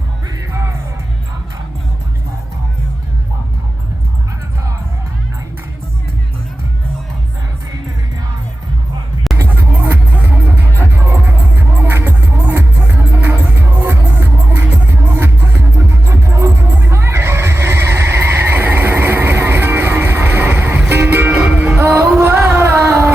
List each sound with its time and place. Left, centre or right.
0.5 s music: right
9.5 s music: right
22.2 s a sound: right